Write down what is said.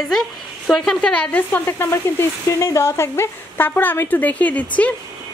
তো এখানকার address, contact number কিন্তু স্ক্রিনেই দেওয়া থাকবে। তারপরে আমি একটু দেখিয়ে দিচ্ছি।